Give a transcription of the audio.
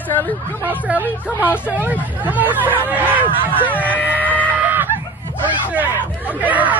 Sally. Come on, Sally. Come on, Sally. Come on, Sally. Okay.